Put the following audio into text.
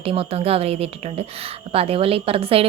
മൊത്തം കവർ ചെയ്തിട്ടിട്ടുണ്ട്. അപ്പോൾ അതേപോലെ ഇപ്പുറത്തെ സൈഡ്.